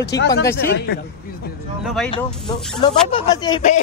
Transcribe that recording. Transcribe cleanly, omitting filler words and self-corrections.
ठीक पंकज ठीक, लो भाई लो लो लो भाई, बस यही पे।